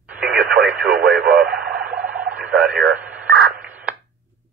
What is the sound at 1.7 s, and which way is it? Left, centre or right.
Radio, centre.